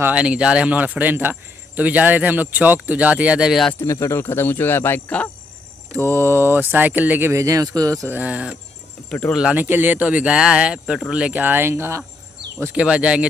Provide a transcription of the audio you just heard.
यानी कि जा रहे हैं हम लोग, हमारा फ्रेंड था तो अभी जा रहे थे हम लोग चौक। तो जाते जाते अभी रास्ते में पेट्रोल ख़त्म हो चुका है बाइक का, तो साइकिल लेके भेजे हैं उसको पेट्रोल लाने के लिए। तो अभी गया है, पेट्रोल लेके आएगा, उसके बाद जाएंगे।